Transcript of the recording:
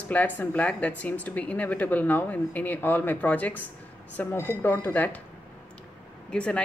Splats in black, that seems to be inevitable now in all my projects. Somehow hooked on to that. Gives a